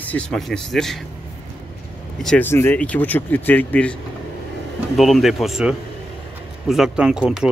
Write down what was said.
Sis makinesidir. İçerisinde 2,5 litrelik bir dolum deposu, uzaktan kontrol.